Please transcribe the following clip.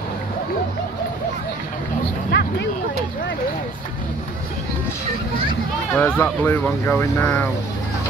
That blue one is really is. Where's that blue one going now?